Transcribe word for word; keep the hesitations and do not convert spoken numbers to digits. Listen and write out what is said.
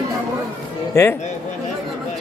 ¿Eh?